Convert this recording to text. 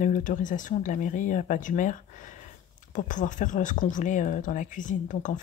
A eu l'autorisation de la mairie, pas du maire, pour pouvoir faire ce qu'on voulait dans la cuisine. Donc en